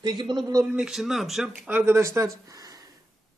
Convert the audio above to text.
Peki bunu bulabilmek için ne yapacağım? Arkadaşlar,